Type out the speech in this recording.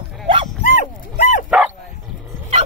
Хорошо. Молодец.